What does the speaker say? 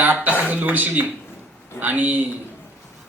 8 तासाचं load shedding आणि.